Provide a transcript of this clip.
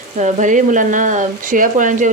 भले मुलांना शिळ्या पोळ्यांच्या.